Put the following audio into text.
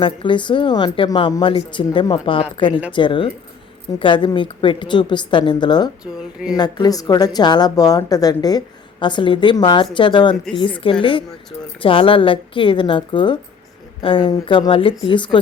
Necklace అంటే మా అమ్మలు ఇచ్చిందే, మా పాపకని ఇచ్చారు. ఇంకా అది మీకు పెట్టి చూపిస్తాను ఇందులో. ఈ నెక్లెస్ కూడా చాలా బాగుంటుందండి. అసలు ఇది మార్చేద్దాం అని తీసుకెళ్ళి చాలా లక్కీ ఇది నాకు. ఇంకా మళ్ళీ.